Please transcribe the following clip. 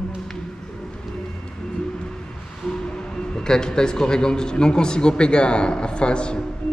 Porque aqui tá escorregando, não consigo pegar a face.